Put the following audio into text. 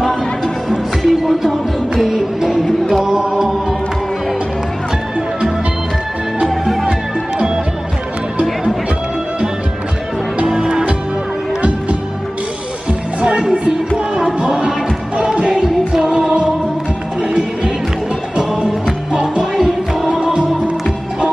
師傅當面極明亮。親善關懷多敬重，你活動學威風。